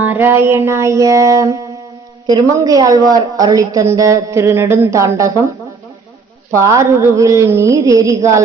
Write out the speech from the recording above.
நாராயணாய. திருமங்கையாழ்வார் அருளித்தந்த திருநெடுந்தாண்டகம். பாருருவில் நீர் எரிகால்.